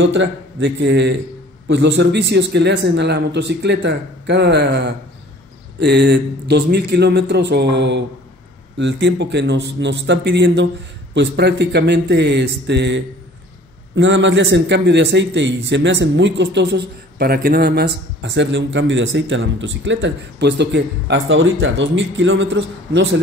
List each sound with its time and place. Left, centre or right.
0.0 s a man's voice: right